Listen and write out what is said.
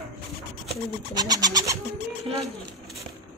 (no speech)